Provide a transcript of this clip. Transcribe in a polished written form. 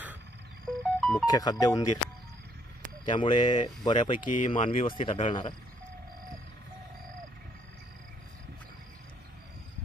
मुख्य खाद्य उंदीर, त्यामुळे बऱ्यापैकी मानवी वस्तीत आढळणार आहे.